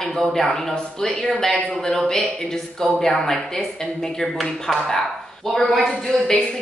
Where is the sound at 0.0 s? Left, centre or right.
Centre; by 1.8 s left.